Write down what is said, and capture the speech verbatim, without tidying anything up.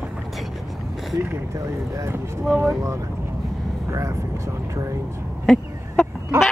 You can tell your dad used to do a lot of graphics on trains.